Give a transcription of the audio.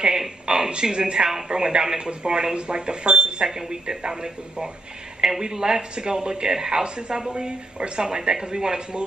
Came, she was in town for when Dominic was born. It was like the first or second week that Dominic was born. And we left to go look at houses, I believe, or something like that, because we wanted to move.